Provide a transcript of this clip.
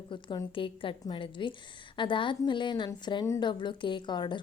ಕೂತ್ಕೊಂಡು cake cut ಮಾಡಿದ್ವಿ. ಅದಾದಮೇಲೆ ನನ್ನ ಫ್ರೆಂಡ್ ಒಬ್ಬಳು ಕೇಕ್ ಆರ್ಡರ್.